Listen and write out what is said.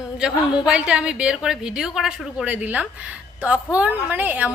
যখন মোবাইলটা আমি বের করে ভিডিও করা শুরু করে দিলাম, তখন মানে।